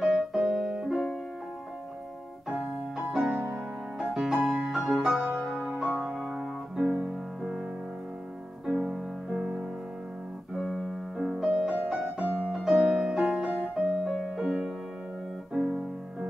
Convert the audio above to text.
(no speech)